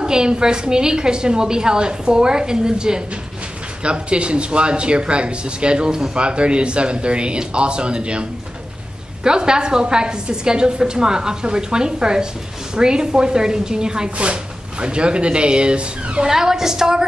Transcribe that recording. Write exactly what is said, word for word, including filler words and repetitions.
Game versus Community Christian will be held at four in the gym. Competition squad cheer practice is scheduled from five thirty to seven thirty, and also in the gym. Girls basketball practice is scheduled for tomorrow, October twenty-first, three to four thirty, junior high court. Our joke of the day is, When I went to Starbucks.